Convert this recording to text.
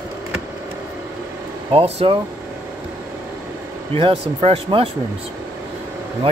Also, you have some fresh mushrooms. And like